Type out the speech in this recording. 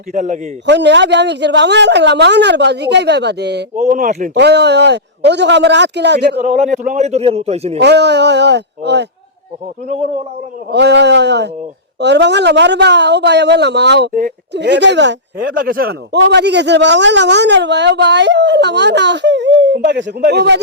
কিতার লাগি? কই নয়া বিয়া মিক্সের বা, আমার লাগলাম, আমার বা, জিকাই ভাই বাদে। ও, অনো আসলেন তো। ওই, ওই, ওই। ও দেখো আমার হাত কিলা। কিলা তোরা ওলা নিয়ে তুলা মারি দরিয়ার মতো আইছে নি? ওই, ওই, ওই, ওই, ওই। ও, তুই নগর ওলা, ওলা মনে হয়। ওই, ওই, ওই, ওই। ওর বা আমার লামার বা, ও ভাই, আমার লামাও। তুমি জিকাই ভাই। হে এবলা গেছে কেন? ও বাড়ি গেছে রে বা, আমার লামাও না রে ভাই, ও ভাই, আমার লামাও না। কুনবায় গেছে, কুনবায় গেছে? ও বাড়ি।